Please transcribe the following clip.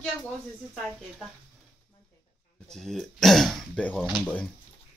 Hiche hi bag ho hung doh in.